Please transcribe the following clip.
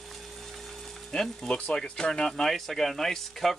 And looks like it's turned out nice. I got a nice cover.